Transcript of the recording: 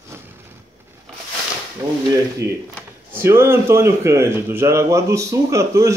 Vamos ver aqui. Senhor Antônio Cândido, Jaraguá do Sul, 14